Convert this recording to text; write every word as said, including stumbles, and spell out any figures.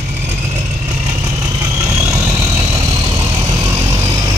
(no speech)